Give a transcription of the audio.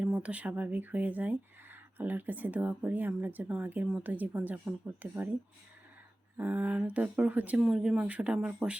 মতো স্বাভাবিক হয়ে যায়। আল্লাহর কাছে দোয়া করি আমরা যেন আগের মতো জীবনযাপন করতে পারি। আর তারপর হচ্ছে মুরগির মাংসটা আমার কষ।